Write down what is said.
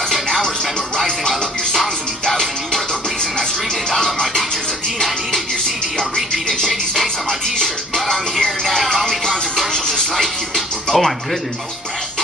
I spent hours memorizing all of your songs in 2000. You were the reason I screamed at all of my teachers. A teen, I needed your CD on repeat and Shady's face on my t-shirt. But I'm here now, call me controversial just like you. Oh my goodness.